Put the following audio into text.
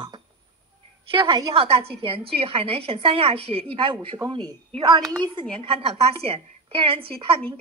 深海1号大气田距海南省三亚市150公里，于2014年勘探发现，天然气探明。